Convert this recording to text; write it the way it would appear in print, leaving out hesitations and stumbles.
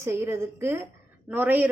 செய்கிறதுக்கு நுரையீரல்.